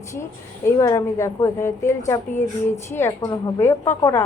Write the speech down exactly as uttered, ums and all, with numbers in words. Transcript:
এইবার আমি দেখো এখানে তেল চাপিয়ে দিয়েছি, এখন হবে পাকোড়া।